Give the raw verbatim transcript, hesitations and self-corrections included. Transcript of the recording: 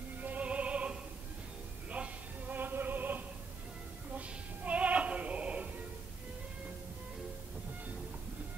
No, lasciatelo, lasciatelo.